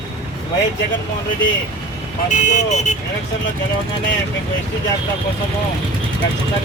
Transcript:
YS Jaganmohan Reddy first ఎలక్షన్లో గెలవగానే మీకు ST జాబితా కోసము ఖచ్చితంగా.